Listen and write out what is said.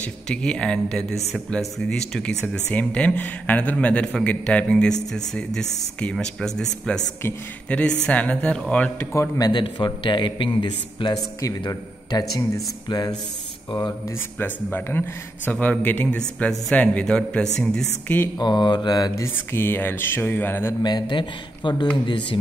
Shift key and this plus, these two keys at the same time. Another method for typing this key, you must press this plus key. There is another altcode method for typing this plus key without touching this plus or this plus button. So for getting this plus sign without pressing this key or this key, I'll show you another method for doing this.